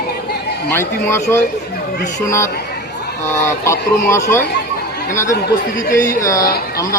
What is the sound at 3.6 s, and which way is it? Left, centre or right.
Speech, centre.